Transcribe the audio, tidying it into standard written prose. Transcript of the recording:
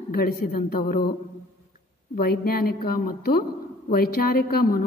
ಗಳಿಸಿದಂಥವರು. ವೈಜ್ಞಾನಿಕ ಮತ್ತು ವೈಚಾರಿಕ.